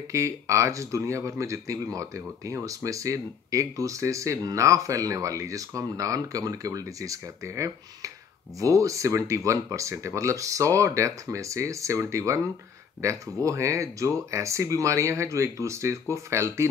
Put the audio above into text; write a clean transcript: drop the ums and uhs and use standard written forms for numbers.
कि आज दुनिया भर में जितनी भी मौतें होती हैं उसमें से एक दूसरे से ना फैलने वाली, जिसको हम non communicable disease कहते हैं, वो 71% है। मतलब 100 डेथ में से 71 डेथ वो हैं जो ऐसी बीमारियां हैं जो एक दूसरे को फैलती।